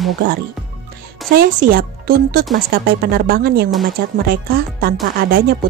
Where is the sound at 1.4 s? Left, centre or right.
Right.